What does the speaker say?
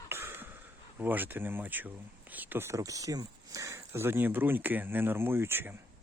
Важити нема чого. 147. З однієї бруньки, не нормуючи.